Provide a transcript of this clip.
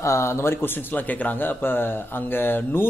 அந்த மாதிரி கொஸ்டின்ஸ்லாம் கேட்குறாங்க. அப்போ அங்கே 100